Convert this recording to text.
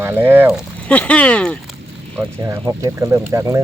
มาแล้ว ก่อนสิ5 6 7ก็เริ่มจาก